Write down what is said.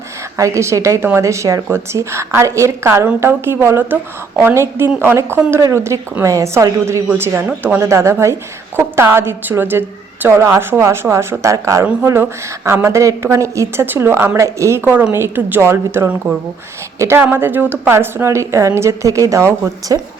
আর কি, সেটাই তোমাদের শেয়ার করছি। আর এর কারণটাও কি বলো তো, অনেক দিন অনেকক্ষণ ধরে রুদ্রিক, সরি রুদ্রিক বলছি কেন, তোমাদের দাদা ভাই খুব তাড়া দিচ্ছিলো যে চলো আসো আসো আসো। তার কারণ হলো আমাদের একটুখানি ইচ্ছা ছিল আমরা এই গরমে একটু জল বিতরণ করব। এটা আমাদের যেহেতু পার্সোনালি নিজের থেকেই দেওয়া হচ্ছে।